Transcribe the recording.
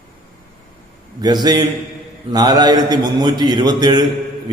ഗസയിൽ 4327.